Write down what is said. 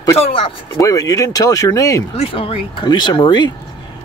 But total opposite. Wait a minute, you didn't tell us your name. Lisa Marie. Lisa Marie?